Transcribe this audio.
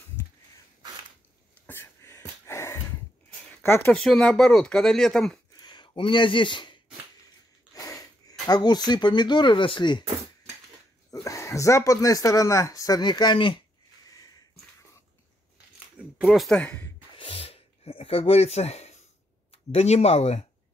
Как-то все наоборот. Когда летом у меня здесь огурцы, помидоры росли, западная сторона с сорняками просто, как говорится, донимала.